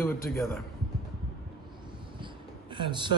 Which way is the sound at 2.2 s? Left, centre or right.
Centre.